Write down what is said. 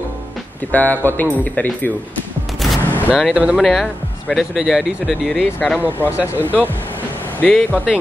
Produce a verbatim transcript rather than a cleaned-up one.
Kita coating dan kita review. Nah ini teman-teman ya, sepeda sudah jadi, sudah diri. Sekarang mau proses untuk di coating.